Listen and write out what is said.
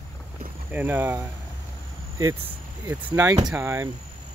And it's nighttime.